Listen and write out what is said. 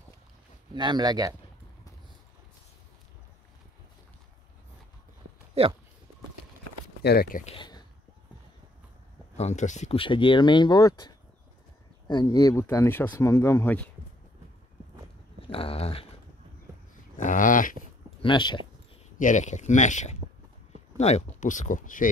Nem legel. Jó. Gyerekek. Fantasztikus egy élmény volt. Ennyi év után is azt mondom, hogy mese. Gyerekek, mese. Na jó, puszkó.